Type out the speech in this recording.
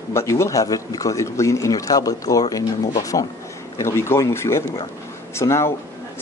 But you will have it because it will be in your tablet or in your mobile phone. It'll be going with you everywhere. So now,